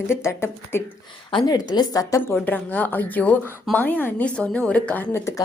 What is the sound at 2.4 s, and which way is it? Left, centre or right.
A woman's voice, left.